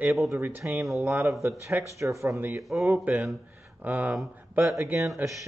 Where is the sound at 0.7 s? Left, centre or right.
Centre.